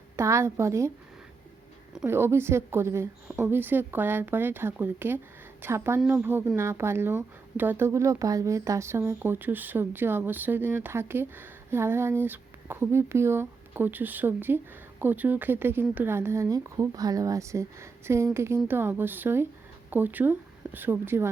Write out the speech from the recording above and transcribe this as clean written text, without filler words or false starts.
তারপরে অভিষেক করবে। অভিষেক করার পরে ঠাকুরকে 56 ভোগ না পারলেও যতগুলো পারবে তার সঙ্গে কচুর সবজি অবশ্যই যেন থাকে। রাধারানীর খুবই প্রিয় কচুর সবজি। কচু খেতে কিন্তু রাধারানী খুব ভালোবাসে, সেদিনকে কিন্তু অবশ্যই কচু সবজি।